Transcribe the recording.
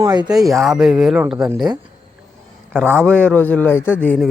అయితే 50,000 ఉంటుందండి. రాబోయే రోజుల్లో అయితే దీని.